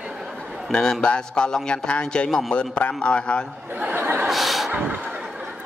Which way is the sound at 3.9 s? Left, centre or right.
Right.